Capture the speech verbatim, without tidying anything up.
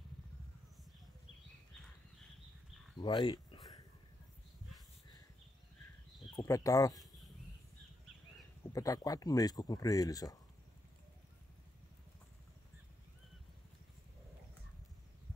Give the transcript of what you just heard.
Vai, vai completar, completar quatro meses que eu comprei eles, ó.